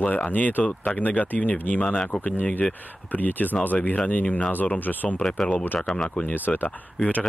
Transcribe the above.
A nie je to tak negatívne vnímané, ako keď niekde prídete s naozaj vyhraneným názorom, že som prepper, lebo čakám na koniec sveta. Vy ho čakáte.